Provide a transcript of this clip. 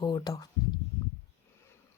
പോകും കേട്ടോ.